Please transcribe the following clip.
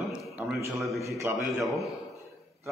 আমরা ইনশাল্লাহ দেখি ক্লাবেও যাব।